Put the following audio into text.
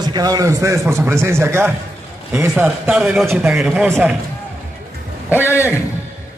Y cada uno de ustedes por su presencia acá en esta tarde noche tan hermosa. Oiga bien.